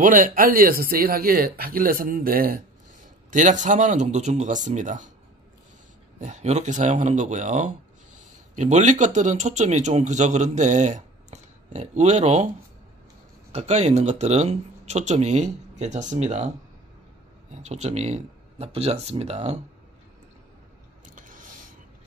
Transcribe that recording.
이번에 알리에서 세일하길래 샀는데 대략 4만원 정도 준 것 같습니다. 네, 이렇게 사용하는 거고요. 멀리 것들은 초점이 좀 그저 그런데 의외로 가까이 있는 것들은 초점이 괜찮습니다. 초점이 나쁘지 않습니다.